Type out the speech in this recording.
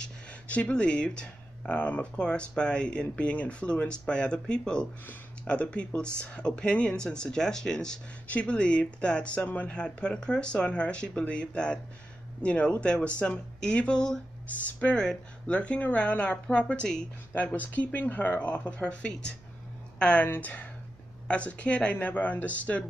She believed, of course, by being influenced by other people's opinions and suggestions, she believed that someone had put a curse on her. She believed that, there was some evil spirit lurking around our property that was keeping her off of her feet. And as a kid, I never understood.